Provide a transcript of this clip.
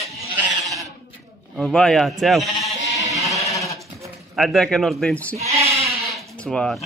وبايا تاو. عندك نور الدين تمشي. تبارك.